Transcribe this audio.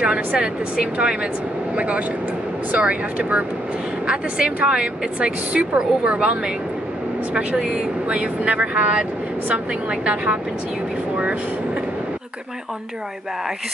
Jana said, at the same time, it's, oh my gosh, sorry, I have to burp. At the same time, it's like super overwhelming, especially when you've never had something like that happen to you before. Look at my under eye bags.